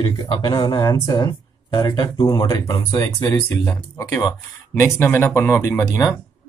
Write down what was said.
இருக்குது. அப்போ என்ன ஆன்சர் டேரெக்டாக 2 மட்டும் ரைட் பண்ணணும். So X values இல்லை. ஓகேவா? நெக்ஸ்ட் நம்ம என்ன பண்ணோம் அப்படின்னு பார்த்தீங்கன்னா,